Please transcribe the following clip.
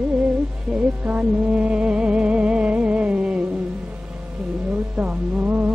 কানে প্রিয়তম।